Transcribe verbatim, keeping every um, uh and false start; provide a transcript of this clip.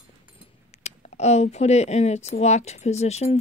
I'll put it in its locked position.